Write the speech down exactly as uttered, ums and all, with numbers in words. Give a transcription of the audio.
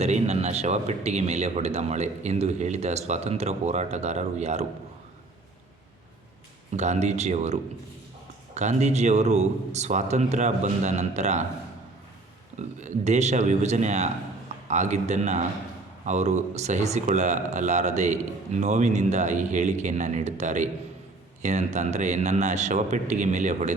ನನ್ನ ಶವಪೆಟ್ಟಿಗೆ ಮೇಲೆ ಹೊಡೆದ ಮಳೆ ಎಂದು ಹೇಳಿದ ಸ್ವಾತಂತ್ರ್ಯ ಹೋರಾಟಗಾರರು ಯಾರು? ಗಾಂಧೀಜಿಯವರು. ಗಾಂಧೀಜಿಯವರು ಸ್ವಾತಂತ್ರ್ಯ ಬಂದ ನಂತರ ದೇಶ ವಿಭಜನೆ ಆಗಿದ್ದನ್ನು ಅವರು ಸಹಿಸಿಕೊಳ್ಳಲಾರದೆ ನೋವಿನಿಂದ ಈ ಹೇಳಿಕೆಯನ್ನು ನೀಡುತ್ತಾರೆ. ಏನಂತಂದರೆ, ನನ್ನ ಶವಪೆಟ್ಟಿಗೆ ಮೇಲೆ ಹೊಡೆದ.